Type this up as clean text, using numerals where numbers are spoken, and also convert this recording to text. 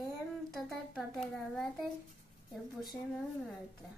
Tot el paper de vàter i ho posem a un altre.